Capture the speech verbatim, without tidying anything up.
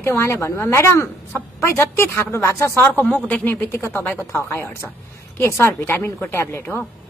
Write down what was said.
उहाँले भन्नुभयो, म्याडम सबै जति थाक्नु भएको छ सरको मुख देख्ने बित्तिकै तपाईँको थकाइ हट्छ। के सर भिटामिनको ट्याब्लेट हो?